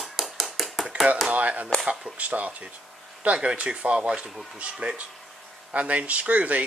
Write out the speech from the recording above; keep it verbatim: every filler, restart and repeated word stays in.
the curtain eye and the cutwork started. Don't go in too far, otherwise the wood will split. And then screw the